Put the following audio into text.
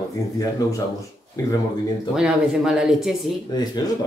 Conciencia no usamos, ni remordimiento. Bueno, a veces mala leche sí. Pero eso es otra.